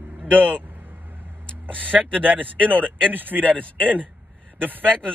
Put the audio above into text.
The sector that it's in or the industry that it's in, the fact that